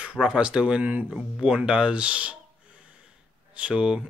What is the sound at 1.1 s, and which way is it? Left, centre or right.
Speech, centre.